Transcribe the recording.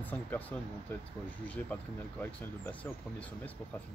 25 personnes vont être jugées par le tribunal correctionnel de Bastia au premier semestre pour trafic.